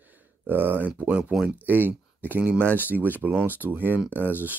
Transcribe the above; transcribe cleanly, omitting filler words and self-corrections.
In point A, the kingly majesty which belongs to him as a